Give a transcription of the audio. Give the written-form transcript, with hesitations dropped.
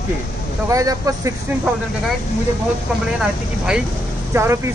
तो गाइस आपको 16,000 का। गाइस मुझे बहुत कंप्लेन आई थी कि भाई चारों पीस।